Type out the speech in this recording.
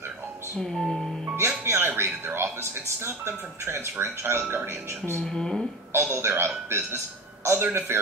Their homes. The FBI raided their office and stopped them from transferring child guardianships. Although they're out of business, other nefarious